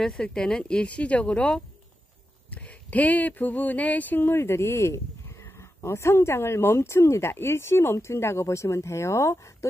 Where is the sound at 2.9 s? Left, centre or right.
Centre.